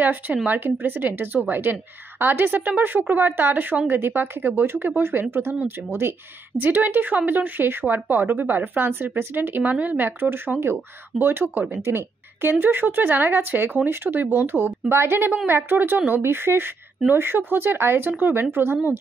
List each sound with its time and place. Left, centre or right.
0.0 s a woman's voice: right
6.6 s a woman's voice: right
11.8 s a woman's voice: right